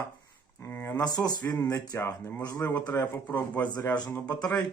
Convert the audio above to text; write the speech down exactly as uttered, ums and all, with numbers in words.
М, Насос він не тягне. Можливо, треба попробувати заряджену батарейку.